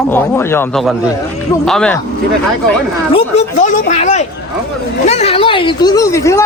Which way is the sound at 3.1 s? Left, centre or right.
Centre.